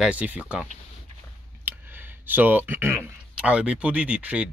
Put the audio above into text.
That's if you can. So I will be putting the trade.